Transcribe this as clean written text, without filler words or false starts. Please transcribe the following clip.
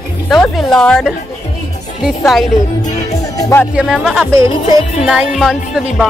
That was the Lord decided. But you remember, a baby takes 9 months to be born.